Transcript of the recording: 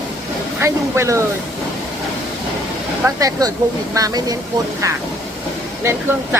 ให้ดูไปเลย ตั้งแต่เกิดโควิดมาไม่เน้นคนค่ะ เน้นเครื่องจักร